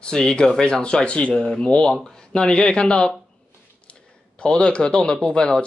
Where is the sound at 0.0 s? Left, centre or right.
Centre.